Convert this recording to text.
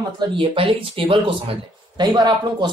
मतलब ये, पहले इस टेबल को समझ लें। कई बार आप लोग।